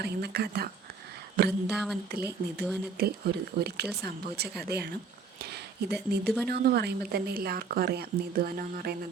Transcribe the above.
പറയുന്ന കഥ വൃന്ദാവനത്തിലെ നിധുവനത്തിൽ ഒരിക്കൽ സംഭവിച്ച കഥയാണ്. ഇത് നിധുവനം എന്ന് പറയുമ്പോൾ തന്നെ എല്ലാവർക്കും അറിയാം. നിധുവനം എന്ന് പറയുന്നത്.